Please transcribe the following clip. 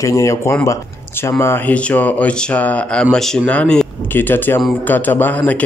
Kenya ya kwamba chama hicho cha Mashinani kitatia mkataba na.